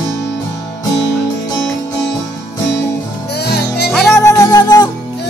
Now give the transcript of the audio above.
Aduh, aduh, aduh, aduh.